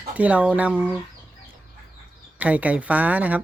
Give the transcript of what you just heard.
ที่เรานำ ไข่ไก่ฟ้านะครับ